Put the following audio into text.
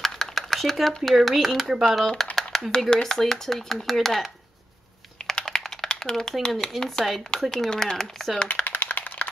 Shake up your Reinker bottle vigorously till you can hear that little thing on the inside clicking around. So.